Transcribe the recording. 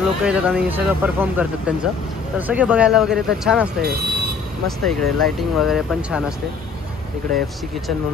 लोक येतात आणि सगळं परफॉर्म करतात त्यांचं. तर सगळे बघायला वगैरे तर छान असतं हे, मस्त. इकडे लाईटिंग वगैरे पण छान असते. इकडे FC kitchen म्हणून.